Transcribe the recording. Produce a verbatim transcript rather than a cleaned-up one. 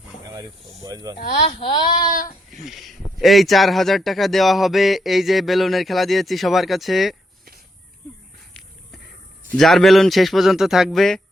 এই চার হাজার টাকা দেওয়া হবে। এই যে বেলুনের খেলা দিয়েছি সবার কাছে, যার বেলুন শেষ পর্যন্ত থাকবে।